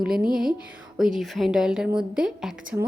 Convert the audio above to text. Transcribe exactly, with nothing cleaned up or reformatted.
তুলে নিয়েই ওই রিফাইন্ড অয়েলটার মধ্যে এক চামচ।